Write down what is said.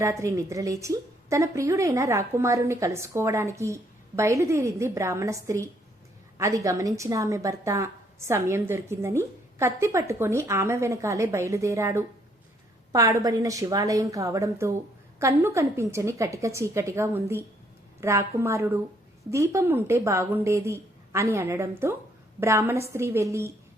రాత్రి నిద్రలేచి తన ప్రియుడైన రాకుమారుణ్ణి కలుసుకోవడానికి బయలుదేరింది బ్రాహ్మణ స్త్రీ. అది గమనించిన ఆమె భర్త సమయం దొరికిందని కత్తి పట్టుకొని ఆమె వెనకాలే బయలుదేరాడు. పాడుబడిన శివాలయం కావడంతో కన్ను కనిపించని కటిక చీకటిగా ఉంది. రాకుమారుడు దీపం ఉంటే బాగుండేది అని అనడంతో బ్రాహ్మణ స్త్రీ వెళ్ళి